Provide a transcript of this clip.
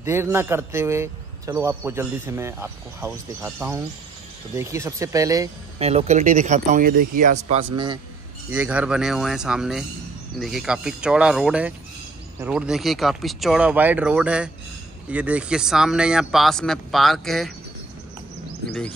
देर ना करते हुए चलो आपको जल्दी से मैं आपको हाउस दिखाता हूँ। तो देखिए सबसे पहले मैं लोकेलिटी दिखाता हूँ। ये देखिए आसपास में ये घर बने हुए हैं सामने। देखिए काफ़ी चौड़ा रोड है, रोड देखिए काफ़ी चौड़ा वाइड रोड है। ये देखिए सामने यहाँ पास में पार्क है। ये देखिए।